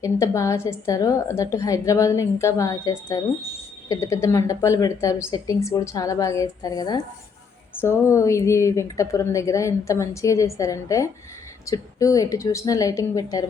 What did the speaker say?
ఎంత బాగా చేస్తారో, దట్ హైదరాబాద్లో ఇంకా బాగా చేస్తారు. పెద్ద పెద్ద మండపాలు పెడతారు, సెట్టింగ్స్ కూడా చాలా బాగా వేస్తారు కదా. సో ఇది వెంకటాపురం దగ్గర ఎంత మంచిగా చేశారంటే చుట్టూ ఎటు చూసినా లైటింగ్ పెట్టారు.